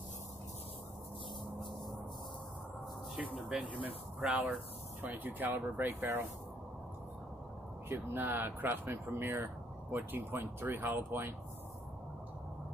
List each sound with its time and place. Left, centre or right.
3.3 s speech: centre
5.0 s speech: right
7.9 s speech: right